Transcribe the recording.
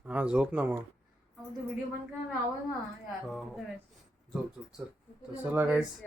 हां, झोप ना मग. अहो, तो व्हिडिओ बंद करा ना, आवाज ना यार. हो. झोप झोप, चल. तर चला गाईस.